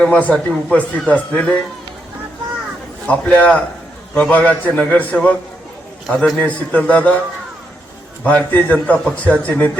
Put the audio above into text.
कार्यक्रमासाठी उपस्थित असलेले आपल्या प्रभागाचे नगरसेवक आदरणीय शीतलदादा, भारतीय जनता पक्षाचे नेते.